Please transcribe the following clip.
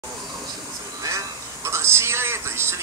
かもしれませんよね。また CIA と一緒に。